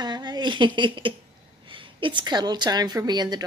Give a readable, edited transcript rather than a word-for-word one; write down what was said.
Hi. It's cuddle time for me and the dog.